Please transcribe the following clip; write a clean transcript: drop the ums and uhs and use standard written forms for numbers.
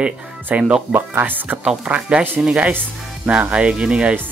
sendok bekas ketoprak guys ini guys. Nah kayak gini guys.